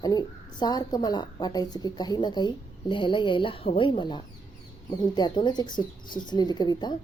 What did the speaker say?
आणि सारखं मला वाटायचं की काही ना काही लिहायला यायला हवंय मला, म्हणून त्यातूनच एक सुचलेली कविता.